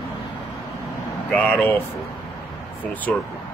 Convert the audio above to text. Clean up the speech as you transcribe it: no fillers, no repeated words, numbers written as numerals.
God awful. Full circle.